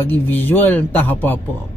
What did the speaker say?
Bagi visual, entah apa-apa.